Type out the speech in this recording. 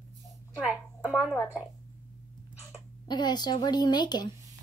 Okay, I'm on the website. Okay, so what are you making?